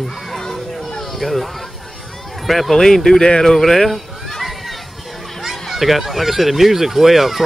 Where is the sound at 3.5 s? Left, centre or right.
Centre.